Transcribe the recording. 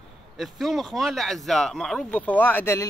الثوم اخوان الأعزاء معروف بفوائده.